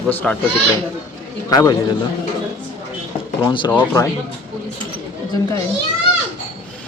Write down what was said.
बस starters इकडे. काय पाहिजे त्याला? प्रॉन्स रवा फ्राय. अजून काय?